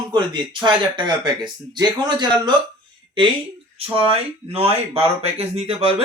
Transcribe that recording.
করে দিয়ে 6000 টাকার প্যাকেজ। যে কোনো জেলার লোক এই 6, 9, 12 প্যাকেজ নিতে পারবে।